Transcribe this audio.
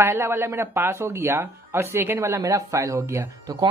पहला वाला मेरा पास हो गया और सेकंड वाला मेरा फेल हो गया। तो कौन